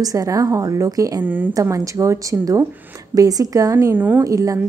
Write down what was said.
చూసారా హాల్లోకి ఎంత మంచిగా వచ్చిందో. బేసిక్గా నేను ఇల్లంతా